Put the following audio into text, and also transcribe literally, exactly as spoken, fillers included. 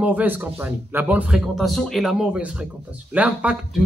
Mauvaise compagnie, la bonne fréquentation et la mauvaise fréquentation. L'impact du